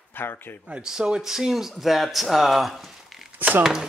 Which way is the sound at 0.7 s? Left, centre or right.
Right.